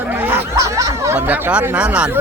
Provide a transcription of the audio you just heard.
บรรยากาศหน้าลาน